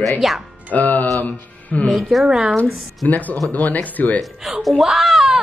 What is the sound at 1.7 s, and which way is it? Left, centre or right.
Speech, left.